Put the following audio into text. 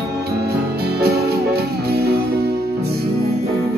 亲爱的。